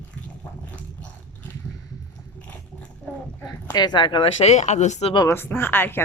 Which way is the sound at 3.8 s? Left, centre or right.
Left.